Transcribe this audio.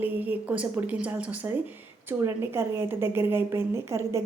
ఎక్కువసేపు ఉడికించాల్సి వస్తుంది. చూడండి, కర్రీ అయితే దగ్గరగా అయిపోయింది. కర్రీ.